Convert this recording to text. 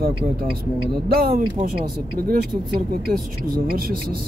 Това, което аз мога да давам, и почна да се прегръща от църквата и всичко завърши с